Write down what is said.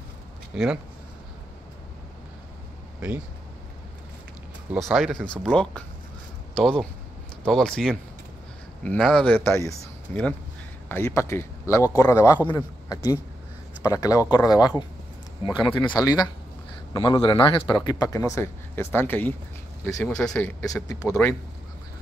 Miren. ¿Sí? Los aires en su block. Todo, todo al 100. Nada de detalles. Miren. Ahí para que el agua corra debajo, miren. Aquí es para que el agua corra debajo. Como acá no tiene salida, nomás los drenajes, pero aquí para que no se estanque ahí. Le hicimos ese tipo drain.